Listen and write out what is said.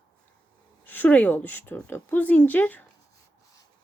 Şurayı oluşturdu. Bu zincir.